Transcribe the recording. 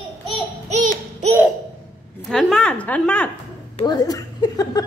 झन मार, झन मार।